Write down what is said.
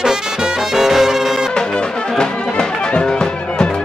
(no speech)